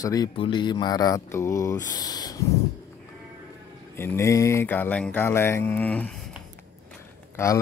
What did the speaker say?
1500. Ini kaleng-kaleng.